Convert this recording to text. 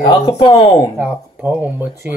Al Capone. Al Capone, which